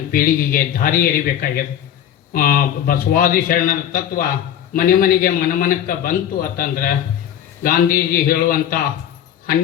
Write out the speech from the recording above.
ಪೀಳಿಗೆಗೆ ದಾರಿ ಎರಿಬೇಕಾಗ್ಯದ. ಬಸವಾದಿ ಶರಣರ ತತ್ವ ಮನೆ ಮನೆಗೆ ಮನ ಮನಕ್ಕೆ ಬಂತು ಅಂತಂದ್ರೆ ಗಾಂಧೀಜಿ ಹೇಳುವಂಥ.